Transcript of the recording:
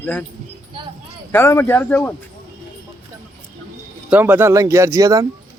લે હેડો, અમે ઘેર જવું ને. તમે બધા લઈને ઘેર જઈએ તાન.